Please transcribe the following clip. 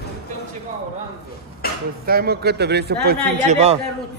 Ceva oranză. Stai mă că te vrei să pățim ceva.